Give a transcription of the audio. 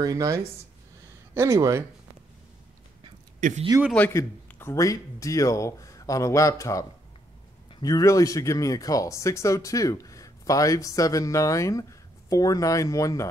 Very nice. Anyway, if you would like a great deal on a laptop, you really should give me a call. 602-579-4919.